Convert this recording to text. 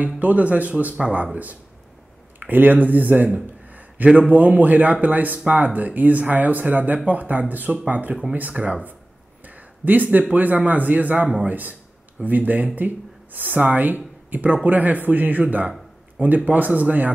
Em todas as suas palavras. Ele anda dizendo: Jeroboão morrerá pela espada e Israel será deportado de sua pátria como escravo. Disse depois Amazias a Amós: Vidente, sai e procura refúgio em Judá, onde possas ganhar.